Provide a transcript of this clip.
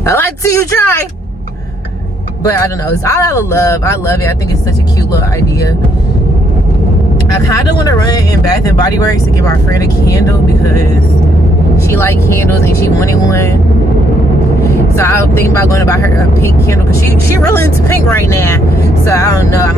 I like to see you try. But I don't know. It's all out of love. I love it. I think it's such a cute little idea. I kind of want to run in Bath and Body Works to give my friend a candle because she liked candles and she wanted one. So I'm thinking about going to buy her a pink candle because she really into pink right now. So I don't know. I